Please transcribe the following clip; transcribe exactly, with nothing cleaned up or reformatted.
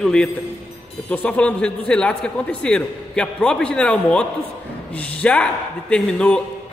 Piruleta. Eu tô só falando pra vocês dos relatos que aconteceram, que a própria General Motors já determinou.